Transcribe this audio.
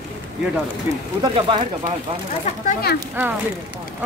ये डालो, उधर जा, बाहर जा, बाहर बाहर। Ah, sakto niya. Oh.